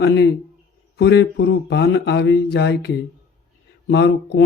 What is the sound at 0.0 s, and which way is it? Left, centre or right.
Speech, left.